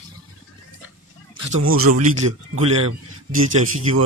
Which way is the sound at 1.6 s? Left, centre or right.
Right.